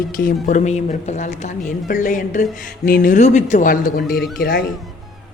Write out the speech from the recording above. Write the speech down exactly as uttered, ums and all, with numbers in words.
நம்பிக்கையும் பொறுமையும் இருப்பதால் தான் என் பிள்ளை என்று நீ நிரூபித்து வாழ்ந்து கொண்டிருக்கிறாய்.